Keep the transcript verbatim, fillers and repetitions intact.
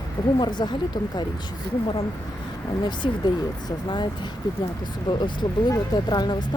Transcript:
Гумор взагалі тонка річ. З гумором не всіх вдається, знаєте, підняти себе, особливо театральна вистава.